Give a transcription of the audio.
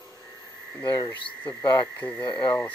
There's the back of the L.